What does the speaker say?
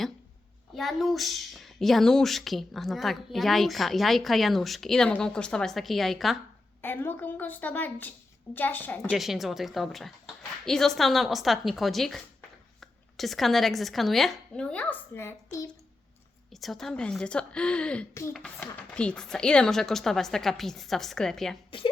Janusz. Januszki. A no No, tak, jajka, jajka Januszki. Ile mogą kosztować takie jajka? Mogą kosztować 10. 10 zł, dobrze. I został nam ostatni kodzik. Czy skanerek zeskanuje? No jasne. Pip. I co tam będzie? Co? Pizza. Pizza. Ile może kosztować taka pizza w sklepie?